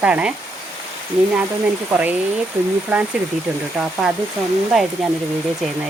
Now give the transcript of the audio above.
ആണ്. ഇതിനകത്തുനിന്ന് എനിക്ക് കുറേ കുഞ്ഞു പ്ലാന്റ്സ് കിട്ടിയിട്ടുണ്ട് കേട്ടോ. അപ്പോൾ അത് സ്വന്തമായിട്ട് ഞാനൊരു വീഡിയോ ചെയ്യുന്നതായിരിക്കും.